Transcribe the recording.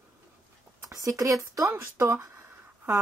Секрет в том, что